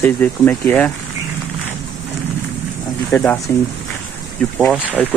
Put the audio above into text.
Vocês verem como é que é. Aqui um pedacinho de poça. Aí.